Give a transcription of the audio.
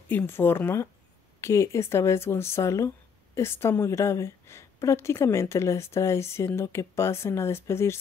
Informa que esta vez Gonzalo está muy grave. Prácticamente le está diciendo que pasen a despedirse.